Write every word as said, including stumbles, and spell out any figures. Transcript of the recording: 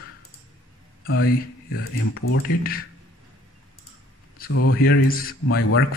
I uh, import it. So here is my work.